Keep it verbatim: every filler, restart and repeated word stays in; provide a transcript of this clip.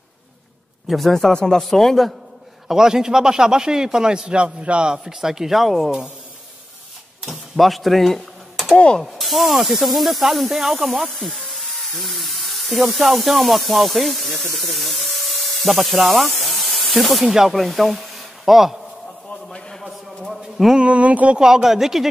Já fizemos a instalação da sonda. Agora a gente vai baixar. Abaixa aí pra nós já, já fixar aqui já, ô. Baixa o trem. Ô, oh, esqueceu de um detalhe, não tem álcool a moto, filho. Tem que buscar álcool. Tem uma moto com álcool aí? Dá pra tirar lá? Tira um pouquinho de álcool lá então. Ó. Não, não, não colocou álcool, galera. De que dia